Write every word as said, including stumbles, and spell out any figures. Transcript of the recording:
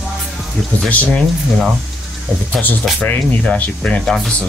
Your positioning, you know, if it touches the frame, you can actually bring it down just a